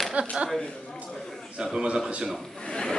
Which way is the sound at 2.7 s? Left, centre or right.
Centre.